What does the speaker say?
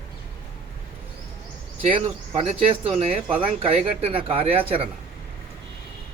చేను పనిచేస్తూనే పదం కైగట్టిన కార్యాచరణ.